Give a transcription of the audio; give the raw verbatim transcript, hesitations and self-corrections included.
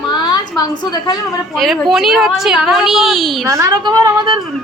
মাছ মাংস দেখাইলাম, এবারে পনির হচ্ছে, পনির। নানা রকমের আমাদের।